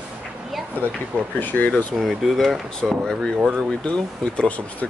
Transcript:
I feel like people appreciate us when we do that. So every order we do, we throw some stickers.